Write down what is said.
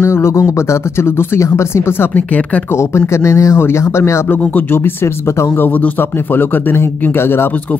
लोगों को बताता चलो दोस्तों, यहाँ पर सिंपल सा आपने कैपकट को ओपन करना है और यहाँ पर मैं आप लोगों को जो भी स्टेप्स बताऊंगा वो दोस्तों आपने फॉलो कर देना है, क्योंकि अगर आप उसको